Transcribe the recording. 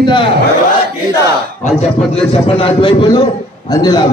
వాళ్ళు చెప్పట్లేదు, చెప్పండి అటువైపు అందులో.